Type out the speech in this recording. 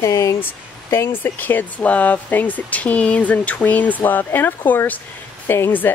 Things, things that kids love, things that teens and tweens love, and of course, things that